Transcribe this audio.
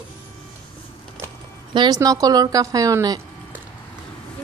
There's no color café on it.